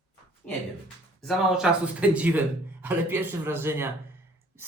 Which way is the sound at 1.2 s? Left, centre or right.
Centre.